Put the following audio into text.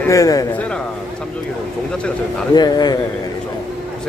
네네네. 무쇠랑 참조기는 종 자체가 전혀 다른 예. 그렇죠.